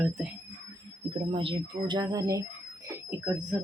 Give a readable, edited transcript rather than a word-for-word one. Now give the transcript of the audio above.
आहे. इकडं माझी पूजा झाली. इकडचं.